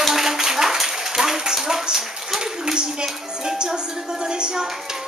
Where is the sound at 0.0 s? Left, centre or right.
Centre; by 4.6 s right.